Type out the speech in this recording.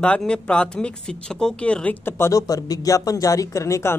विभाग में प्राथमिक शिक्षकों के रिक्त पदों पर विज्ञापन जारी करने का।